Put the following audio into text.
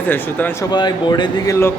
সুতরাং সবাই বোর্ডের দিকে লক্ষ্য।